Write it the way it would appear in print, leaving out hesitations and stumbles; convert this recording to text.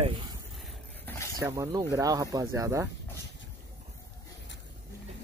Chamando num grau, rapaziada.